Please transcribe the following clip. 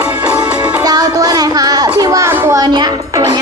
จะเอาตัวไหนคะ พี่ว่าตัวเนี้ย